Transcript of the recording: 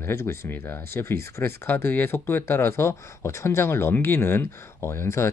해주고 있습니다. CF Express 카드의 속도에 따라서 1000장을 넘기는 연사.